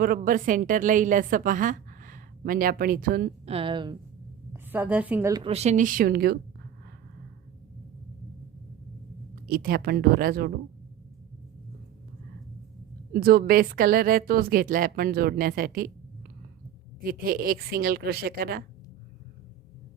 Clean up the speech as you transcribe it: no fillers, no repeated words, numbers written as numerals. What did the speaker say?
बरोबर सेंटरला येईल असं पहा. म्हणजे आपण इथून साधा सिंगल क्रोशेने शिवून घेऊ. इथे आपण दोरा जोडू. जो बेस कलर आहे तोच घेतला आहे आपण जोडण्यासाठी. तिथे एक सिंगल क्रोशे करा.